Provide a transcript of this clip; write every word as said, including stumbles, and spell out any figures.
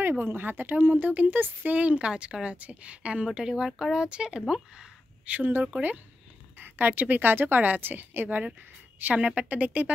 এবং হাতাটার মধ্যেও কিন্তু সেম কাজ করা আছে, এমব্রয়ডারি ওয়ার্ক করা আছে এবং সুন্দর করে কারচুপির কাজও করা আছে। এবার সামনের পাটটা দেখতেই।